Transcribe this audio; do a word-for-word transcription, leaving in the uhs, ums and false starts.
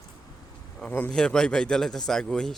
আমার মেয়ে ভাই ভাই দেলাইতেছে আগুই।